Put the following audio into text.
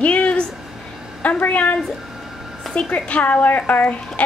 Use Umbreon's secret power or